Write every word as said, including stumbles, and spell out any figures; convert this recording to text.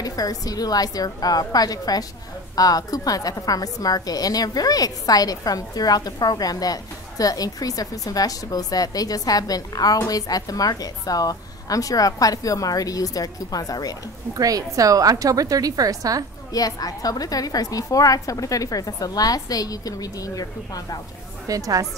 thirty-first to utilize their uh, Project Fresh uh, coupons at the farmers market, and they're very excited from throughout the program that to increase their fruits and vegetables, that they just have been always at the market. So I'm sure uh, quite a few of them already used their coupons already. Great. So October thirty-first, huh? Yes, October the thirty-first. Before October the thirty-first, that's the last day you can redeem your coupon vouchers. Fantastic.